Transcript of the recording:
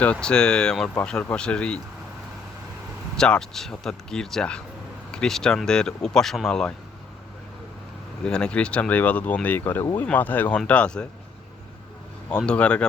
এটা হচ্ছে আমার বাসার পাশেরই চার্চ, অর্থাৎ গির্জা, খ্রিস্টানদের উপাসনালয়, যেখানে খ্রিস্টানরা ইবাদত বন্দেগী করে। ওই মাথায় ঘন্টা আছে, অন্ধকারের।